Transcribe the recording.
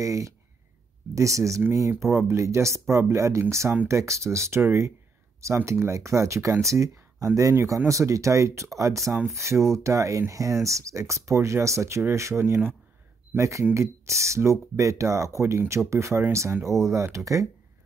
This is me probably adding some text to the story, something like that, you can see. And then you can also decide to add some filter, enhance exposure, saturation, you know, making it look better according to your preference and all that, okay?